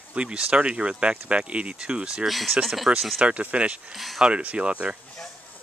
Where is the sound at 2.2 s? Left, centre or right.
Centre.